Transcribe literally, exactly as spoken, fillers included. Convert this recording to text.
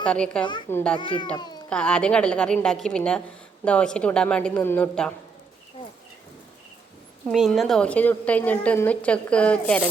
കറിയൊക്കെ ഉണ്ടാക്കിട്ടോ. ആദ്യം കടലക്കറി ഉണ്ടാക്കി, പിന്നെ ദോശ ചുടാൻ വേണ്ടി നിന്നു കേട്ടോ. പിന്നെ ദോശ ചുട്ട് കഴിഞ്ഞിട്ട് ഇന്ന് ഉച്ചക്ക്.